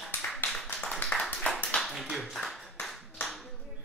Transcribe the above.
Thank you.